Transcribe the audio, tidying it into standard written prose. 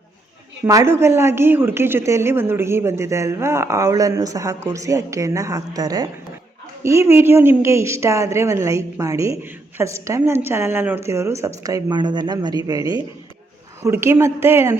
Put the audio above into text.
ಮಾಡುಗಲ್ಲಾಗಿ ಹುಡುಗಿ ಜೊತೆಯಲ್ಲಿ ಒಂದು ಹುಡುಗಿ ಬಂದಿದೆ ಅಲ್ವಾ, ಅವಳನ್ನು ಸಹ ಕೂರಿಸಿ ಅಕ್ಕಿಯನ್ನು ಹಾಕ್ತಾರೆ. ಈ ವಿಡಿಯೋ ನಿಮಗೆ ಇಷ್ಟ ಆದರೆ ಒಂದು ಲೈಕ್ ಮಾಡಿ. ಫಸ್ಟ್ ಟೈಮ್ ನನ್ನ ಚಾನಲ್ನ ನೋಡ್ತಿರೋರು ಸಬ್ಸ್ಕ್ರೈಬ್ ಮಾಡೋದನ್ನು ಮರಿಬೇಡಿ. ಹುಡುಗಿ ಮತ್ತು ನನ್ನ.